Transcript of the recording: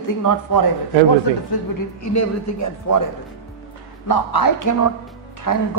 Not for everything. What's the difference between in everything and for everything? Now, I cannot thank